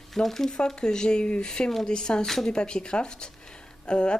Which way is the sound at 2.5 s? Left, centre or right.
Centre.